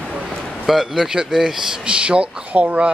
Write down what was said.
But look at this, shock horror.